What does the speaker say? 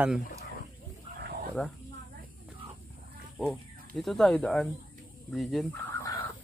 Tara. Oh, dito tayo daan. Di dyan.